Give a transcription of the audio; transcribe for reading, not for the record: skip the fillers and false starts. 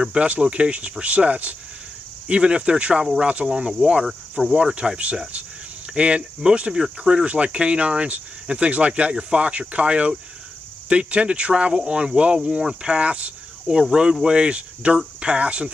Best locations for setts, even if their travel routes along the water for water type setts. And most of your critters like canines and things like that, your fox, your coyote, they tend to travel on well-worn paths or roadways, dirt paths and